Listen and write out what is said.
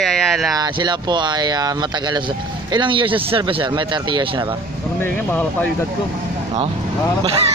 Ayan, sila po ay matagal na. Ilang years sa service, sir? May 30 years na ba? Ano na yun, mahalata yung edad ko. No?